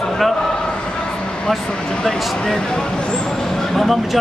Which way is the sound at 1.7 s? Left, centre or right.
Left.